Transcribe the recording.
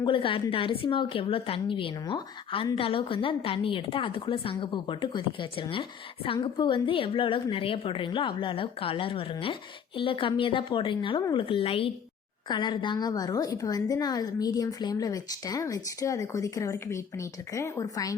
உங்களுக்கு அந்த அரிசி மாவுக்கு எவ்வளோ தண்ணி வேணுமோ அந்த அளவுக்கு வந்து அந்த தண்ணி எடுத்து அதுக்குள்ளே சங்குப்பூ போட்டு கொதிக்க வச்சுருங்க. சங்குப்பூ வந்து எவ்வளோ அளவுக்கு நிறைய போடுறீங்களோ அவ்வளோ அளவுக்கு கலர் வருங்க. இல்லை கம்மியாக தான் போடுறீங்கனாலும் உங்களுக்கு லைட் கலர் தாங்க வரும். இப்போ வந்து நான் மீடியம் ஃப்ளேமில் வச்சுட்டேன். வச்சுட்டு அதை கொதிக்கிற வரைக்கும் வெயிட் பண்ணிகிட்ருக்கேன். ஒரு 5